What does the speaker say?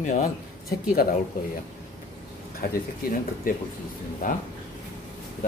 하면 새끼가 나올 거예요. 가지 새끼는 그때 볼 수 있습니다. 그